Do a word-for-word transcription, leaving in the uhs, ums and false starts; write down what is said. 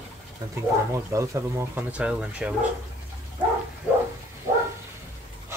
I'm thinking they might both have a mark on the tail, them showers.